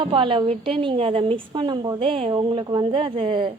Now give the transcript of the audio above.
பாலை விட்டு நீங்கள் அதை மிக்ஸ் பண்ணும்போதே உங்களுக்கு வந்து அது.